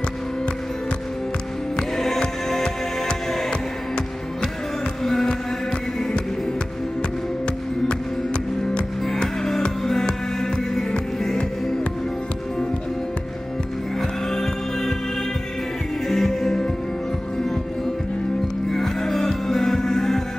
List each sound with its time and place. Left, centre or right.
1.8 s music: centre
2.6 s music: left
5.0 s music: centre
9.8 s music: centre
14.3 s music: centre
16.1 s music: centre
18.7 s music: centre